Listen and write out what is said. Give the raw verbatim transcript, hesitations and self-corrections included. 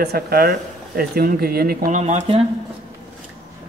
A sacar este uno que viene con la máquina.